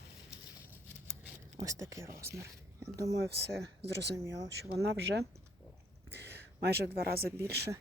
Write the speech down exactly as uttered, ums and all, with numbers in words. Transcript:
Ось такий розмір. Я думаю, все зрозуміло, що вона вже майже в два рази більше.